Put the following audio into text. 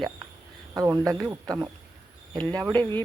അതുണ്ടെങ്കിൽ ഉത്തമം. എല്ലാവിടെയും ഈ.